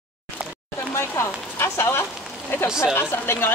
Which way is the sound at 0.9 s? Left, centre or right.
Left.